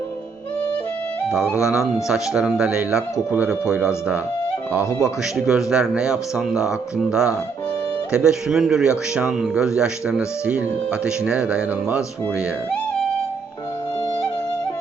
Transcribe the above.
Dalgalanan saçlarında leylak kokuları Poyraz'da, ahu bakışlı gözler ne yapsan da aklımda. Tebessümündür yakışan, gözyaşlarını sil, ateşine dayanılmaz Huriye.